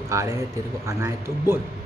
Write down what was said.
आ रहे हैं, तेरे को आना है तो बोल।